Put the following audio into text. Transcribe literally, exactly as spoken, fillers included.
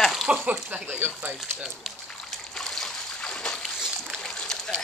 I got your face.